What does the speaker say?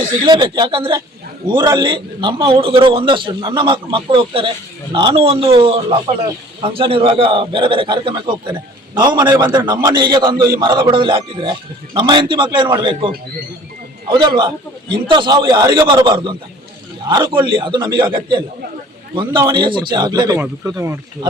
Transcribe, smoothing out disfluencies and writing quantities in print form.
ಸಿಗಲೇಬೇಕು. ಯಾಕಂದ್ರೆ ಊರಲ್ಲಿ ನಮ್ಮ ಹುಡುಗರು ಒಂದಷ್ಟು ನನ್ನ ಮಕ್ಕಳು ಹೋಗ್ತಾರೆ. ನಾನು ಒಂದು ಲೋಕಲ್ ಫಂಕ್ಷನ್ ಇರುವಾಗ ಬೇರೆ ಬೇರೆ ಕಾರ್ಯಕ್ರಮಕ್ಕೆ ಹೋಗ್ತೇನೆ. ನಾವು ಮನೆಗೆ ಬಂದರೆ ನಮ್ಮನ್ನು ಹೀಗೆ ತಂದು ಈ ಮರದ ಬುಡದಲ್ಲಿ ಹಾಕಿದ್ರೆ ನಮ್ಮ ಹೆಂಡತಿ ಮಕ್ಕಳು ಏನು ಮಾಡಬೇಕು? ಹೌದಲ್ವಾ? ಇಂಥ ಸಾವು ಯಾರಿಗೂ ಬರಬಾರ್ದು ಅಂತ. ಯಾರು ಕೊಲ್ಲಿ, ಅದು ನಮಗೆ ಅಗತ್ಯ ಇಲ್ಲ. ಕೊಂದವನಿಗೆ ಶಿಕ್ಷೆ ಆಗಲೇಬೇಕು. ವಿಕೃತ ಮಾಡ್ತು.